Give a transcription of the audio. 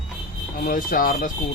നമ്മൾ സ്റ്റാറിന്റെ.